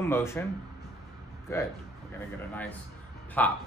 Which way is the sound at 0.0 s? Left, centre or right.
Centre.